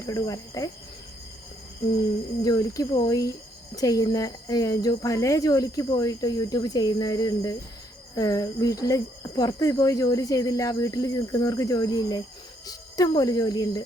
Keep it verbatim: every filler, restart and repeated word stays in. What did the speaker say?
പറയട്ടെ, ജോലിക്ക് പോയി ചെയ്യുന്ന, പല ജോലിക്ക് പോയിട്ട് യൂട്യൂബ് ചെയ്യുന്നവരുണ്ട്. വീട്ടിൽ പുറത്ത് പോയി ജോലി ചെയ്തില്ല, വീട്ടിൽ നിൽക്കുന്നവർക്ക് ജോലിയില്ലേ? ഇഷ്ടം പോലെ ജോലിയുണ്ട്.